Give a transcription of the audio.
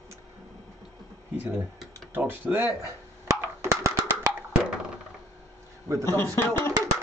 He's going to dodge to there with the dodge skill.